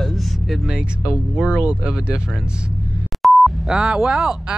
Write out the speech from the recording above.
It makes a world of a difference.